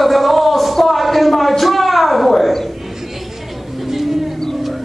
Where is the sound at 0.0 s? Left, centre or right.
Centre.